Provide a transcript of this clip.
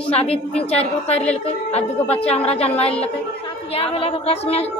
शादी 3-4 गो कर लेलकै आ 2 गो बच्चा हमरा जन्मा लेलकै। साथ इएह भेलै ओकरा संगे।